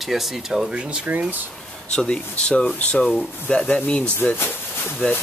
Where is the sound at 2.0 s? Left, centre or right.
Centre.